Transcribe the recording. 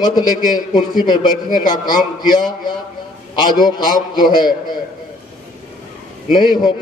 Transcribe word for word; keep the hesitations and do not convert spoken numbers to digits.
मत लेके कुर्सी पे बैठने का काम किया। आज वो काम जो है नहीं हो।